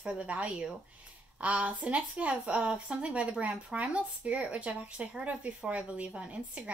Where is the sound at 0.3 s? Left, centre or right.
Right.